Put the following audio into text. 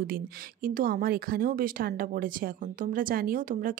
দুদিন, কিন্তু আমার এখানেও বেশ ঠান্ডা পড়েছে এখন। তোমরা জানিও তোমরা।